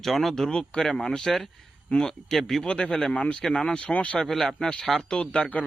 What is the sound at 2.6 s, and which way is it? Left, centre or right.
A man's voice, left.